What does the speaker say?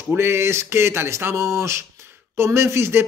Culés, ¿qué tal estamos? Con Memphis.